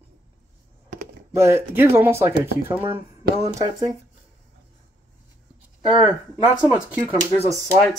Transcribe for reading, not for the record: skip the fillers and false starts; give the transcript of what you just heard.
But it gives almost like a cucumber melon type thing. Or not so much cucumber. There's a slight